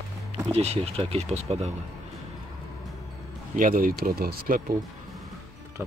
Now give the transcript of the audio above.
Gdzieś jeszcze jakieś pospadały. Jadę jutro do sklepu. Trzeba